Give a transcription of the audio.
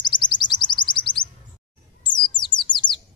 (no speech)